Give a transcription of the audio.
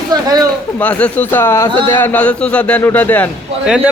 মাছের চুষা আছে, দেন মাছের চুষা দেন, ওটা দেন।